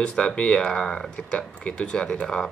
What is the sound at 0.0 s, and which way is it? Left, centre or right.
Speech, centre.